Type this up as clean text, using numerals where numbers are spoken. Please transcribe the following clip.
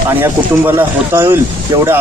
आणि या कुटुंबाला होता होईल एवढ्या.